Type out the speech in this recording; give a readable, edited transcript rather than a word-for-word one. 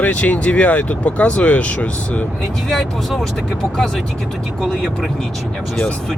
Речі, NDVI тут показує щось. NDVI знову ж таки показує тільки тоді, коли є пригнічення. Вже.